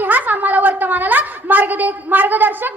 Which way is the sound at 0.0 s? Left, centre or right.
Right.